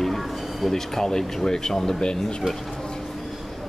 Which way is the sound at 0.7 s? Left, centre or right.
Centre.